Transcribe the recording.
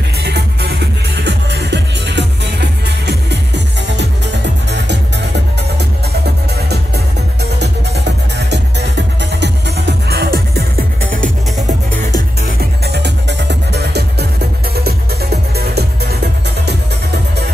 (no speech)